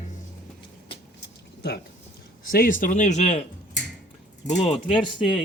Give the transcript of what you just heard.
Так. З цієї сторони вже було отверстие.